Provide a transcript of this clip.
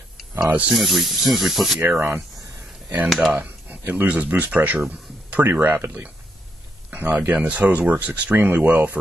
As soon as we put the air on, and it loses boost pressure pretty rapidly. Again, this hose works extremely well for